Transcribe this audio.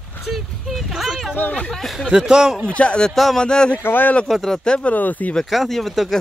Sí, De todas maneras ese caballo lo contraté, pero si me canso yo me tengo que